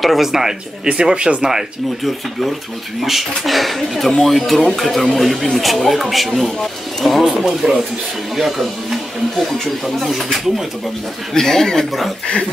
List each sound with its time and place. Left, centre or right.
0.0 s speech: centre
0.8 s speech: right
3.0 s speech: centre
11.3 s speech: centre